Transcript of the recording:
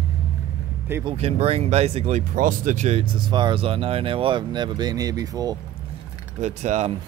People can bring basically prostitutes, as far as I know. Now, I've never been here before, but